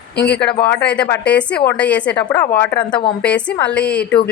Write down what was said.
ఇంక ఇక్కడ వాటర్ అయితే పట్టేసి వంట చేసేటప్పుడు ఆ వాటర్ అంతా వంపేసి మళ్ళీ 2.